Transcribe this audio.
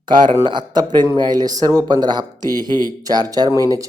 कारण आत्तापर्यंत मिळालेले सर्व 15 हप्ते हे 4-4 महिन्याचे.